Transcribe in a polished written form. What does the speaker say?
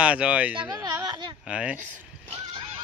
Rồi. Chào các bạn nha. Đấy.